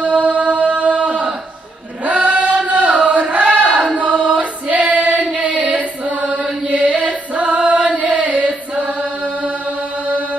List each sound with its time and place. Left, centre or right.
0.0 s chant: right
2.0 s music: right
3.4 s choir: right
5.4 s mantra: right
6.7 s chant: right